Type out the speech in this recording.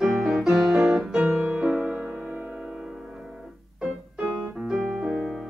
(no speech)